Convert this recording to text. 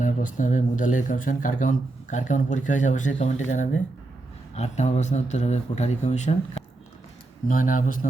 প্রশ্ন হবে মুদালিয়ার কমিশন। কার কেমন পরীক্ষা হয়েছে অবশ্যই কমেন্টে জানাবে। 8 নম্বর প্রশ্ন উত্তর হবে কোঠারি কমিশন। 9 নম্বর প্রশ্ন।